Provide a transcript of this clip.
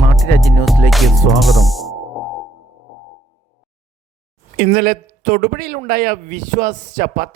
നാട്ടുരാജ്യ ന്യൂസിലേക്ക് സ്വാഗതം. ഇന്നലെ തൊടുപുഴയിലുണ്ടായ വിശ്വാസ് ചപ്പാത്തി.